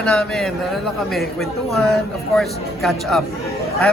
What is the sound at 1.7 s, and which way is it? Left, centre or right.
Speech, centre.